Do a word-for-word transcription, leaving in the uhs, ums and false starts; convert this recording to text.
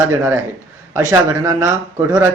देणारे आहेत. अशा घटनांना कठोरात.